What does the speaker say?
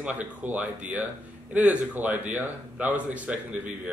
Like a cool idea, and it is a cool idea, but I wasn't expecting it to be